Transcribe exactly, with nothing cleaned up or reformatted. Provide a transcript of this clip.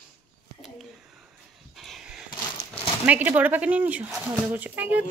ম্যাগিটা বড় প্যাকেট নিয়ে নিছো, ভালো করছো। ম্যাগি।